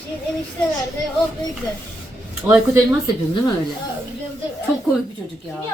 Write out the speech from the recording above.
Enişte nerede? Oh ne güzel. O Aykut Elmas yapıyorsun değil mi öyle? Aa, Çok komik bir çocuk ya.